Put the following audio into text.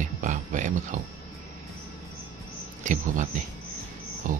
Vào vẽ mật khẩu, thêm khuôn mặt này. Ok.